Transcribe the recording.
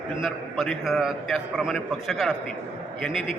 जुन्नर त्याचप्रमाणे पक्षकार असतील, यांनी देखील.